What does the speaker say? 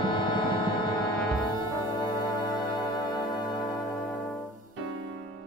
(no speech)